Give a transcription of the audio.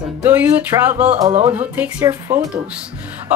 Do you travel alone? Who takes your photos?